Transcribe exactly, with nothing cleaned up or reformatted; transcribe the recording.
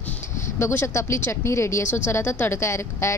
बघू शकता आपली चटणी रेडी आहे. सो चला तर तडका ॲड.